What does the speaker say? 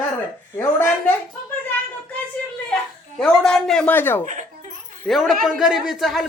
अरे एवढा अन्याय, पप्पाच्या अंगात काय शिरलं या? एवढा अन्याय माझ्यावर, एवढं पण गरिबीचं हाल.